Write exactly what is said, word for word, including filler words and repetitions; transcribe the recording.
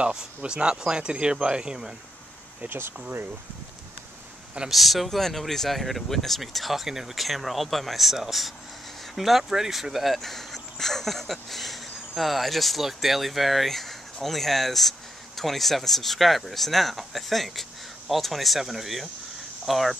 It was not planted here by a human. It just grew. And I'm so glad nobody's out here to witness me talking to a camera all by myself. I'm not ready for that. uh, I just looked, Daily Very only has twenty-seven subscribers. Now, I think all twenty-seven of you are